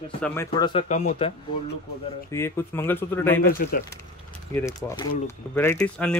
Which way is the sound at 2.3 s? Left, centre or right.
Centre.